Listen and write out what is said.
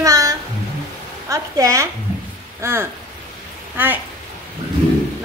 起きて。うん。はい。